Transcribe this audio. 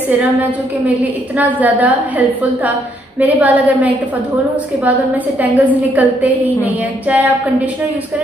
Serum है जो कि मेरे लिए इतना ज़्यादा हेल्पफुल था। मेरे बाल अगर मैं एक दफ़ा धो लूँ उसके बाद उनमें से टेंगल्स निकलते ही नहीं है, चाहे आप कंडीशनर यूज़ करें।